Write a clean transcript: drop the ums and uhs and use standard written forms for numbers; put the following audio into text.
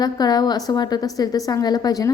कळावं असं वाटत असेल तर सांगायला पाहिजे ना.